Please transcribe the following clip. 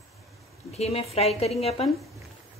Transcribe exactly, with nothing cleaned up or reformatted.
घी में फ्राई करेंगे अपन।